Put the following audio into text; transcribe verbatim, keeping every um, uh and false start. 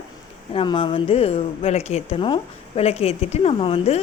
நம்ம வந்து விளக்கேற்றணும். விளக்கேற்றிட்டு நம்ம வந்து.